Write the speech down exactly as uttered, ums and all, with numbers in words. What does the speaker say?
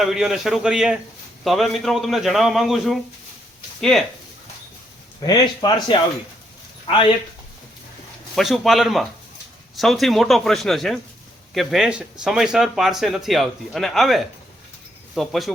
વિડીયોને શરૂ કરીએ. તો હવે મિત્રો, હું તમને જણાવવા માંગુ છું કે ભેંસ પારસે આવી, આ એક પશુપાલનમાં સૌથી મોટો પ્રશ્ન છે કે ભેંસ સમયસર પારસે નથી આવતી અને આવે તો પશુ.